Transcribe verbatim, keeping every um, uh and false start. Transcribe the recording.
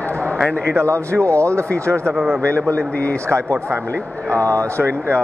And it allows you all the features that are available in the Skypod family. Uh, so in, uh,